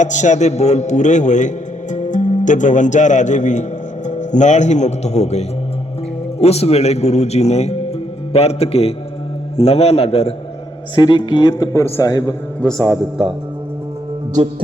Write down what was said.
بادشاہ دے بول پورے ہوئے تے 52 راجے وی نال ہی مکت ہو گئے۔ اس ویلے گرو جی نے پرت کے نواں نگر سری کیرت پور صاحب وسا دتا، جتھے۔